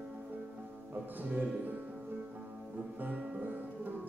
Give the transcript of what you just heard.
I clearly remember.